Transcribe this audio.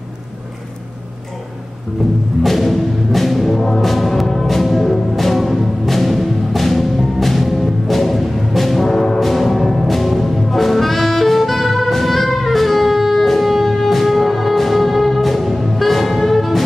(no speech)